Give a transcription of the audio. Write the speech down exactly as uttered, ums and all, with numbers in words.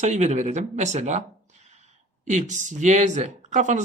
Sayı veri verelim. Mesela X, Y, Z. Kafanızda.